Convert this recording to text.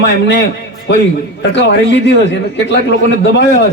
એમને કોઈ ટકાવારી લીધી હશે અને કેટલાક લોકોને દબાવ્યા હશે.